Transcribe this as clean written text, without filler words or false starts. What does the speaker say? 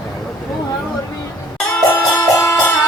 હું હારું અરવિંદ.